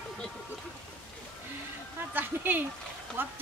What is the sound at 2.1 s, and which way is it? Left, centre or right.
Speech, right.